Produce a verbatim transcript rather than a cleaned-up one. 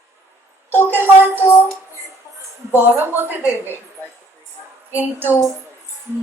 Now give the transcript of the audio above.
তোকে হয়তো বড় হতে দেবে, কিন্তু।